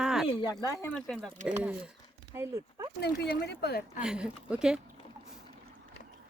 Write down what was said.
นี่อยากได้ให้มันเป็นแบบนี้นะ เออ ให้หลุดแป๊บนึงคือยังไม่ได้เปิดอ่ะ โอเค.